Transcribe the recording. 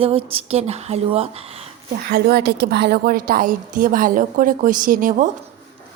দেবো চিকেন হালুয়া। তো হালুয়াটাকে ভালো করে টাইট দিয়ে ভালো করে কষিয়ে নেব।